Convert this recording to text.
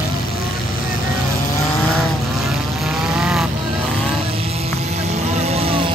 (no speech)